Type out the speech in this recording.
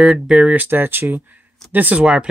Third barrier statue. This is why I play.